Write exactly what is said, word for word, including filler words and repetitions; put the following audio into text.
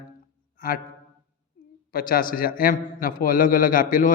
આઠ પચાસ હજાર, એમ નફો અલગ અલગ આપેલો.